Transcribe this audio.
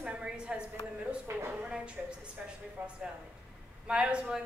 Memories has been the middle school overnight trips, especially Frost Valley. Miles will